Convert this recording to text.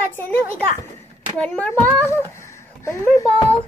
What's in it? We got one more ball, one more ball.